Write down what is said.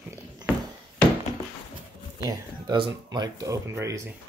Yeah, it doesn't like to open very easy.